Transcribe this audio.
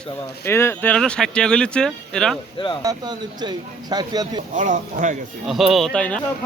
এই 1360 টাকা করে নিচ্ছে এরা। এরা তো নিশ্চয়ই 60 টাকা হয়ে গেছে। ও তাই না?